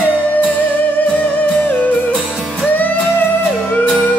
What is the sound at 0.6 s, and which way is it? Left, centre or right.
Music, left.